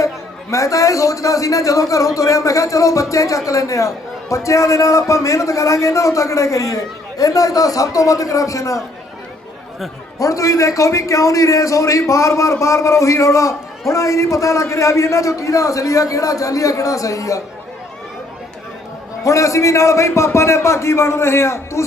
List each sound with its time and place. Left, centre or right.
0.5 s a man's voice: left
10.2 s a man's voice: left
19.2 s a man's voice: left